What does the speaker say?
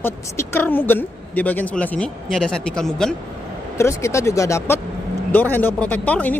Stiker Mugen di bagian sebelah sini. Ini ada stiker Mugen. Terus kita juga dapat door handle protector. Ini